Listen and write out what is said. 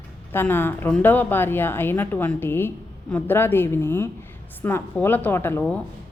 తన రెండవ భార్య అయినటువంటి ముద్రాదేవిని పూల తోటలో.